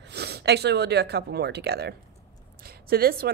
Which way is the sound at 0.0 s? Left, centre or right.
Right.